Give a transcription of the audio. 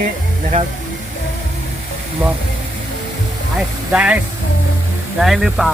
นะครับ หมอก ไอซ์ได้ ได้หรือเปล่า